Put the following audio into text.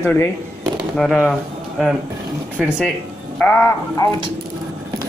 टूट गई और फिर से आउच।